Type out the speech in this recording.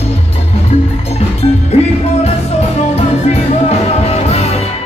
Y por eso no más vivo.